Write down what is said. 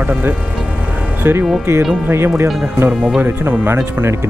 மாட்டேங்குது. சரி ஓகே, எதுவும் செய்ய முடியாதுங்க. இன்னொரு மொபைல் வச்சு நம்ம மேனேஜ் பண்ணி.